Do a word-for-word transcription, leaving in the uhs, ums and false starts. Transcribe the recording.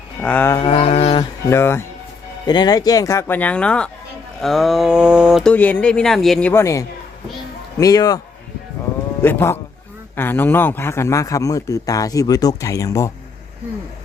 อ่าโดยเป็นจังไดแจ้งคักปัญญังเนาะเออตู้เย็นได้มีน้ำเย็นอยู่บ่นี่ มีอยู่ เอ้ยปอก อ่าน้องๆพากันมาครับมือตื่นตาสิบ่ได้ตกใจหยังบ่ อืม.